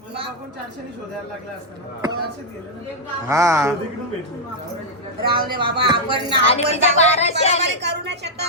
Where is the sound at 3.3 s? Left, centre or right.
Centre.